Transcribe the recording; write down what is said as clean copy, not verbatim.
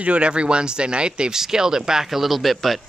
To do it every Wednesday night. They've scaled it back a little bit, but